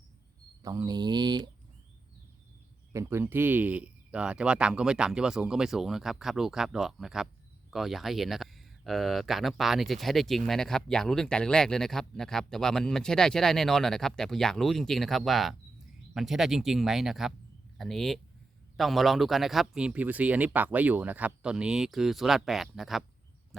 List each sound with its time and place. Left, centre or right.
0.6 s speech: centre
2.9 s speech: centre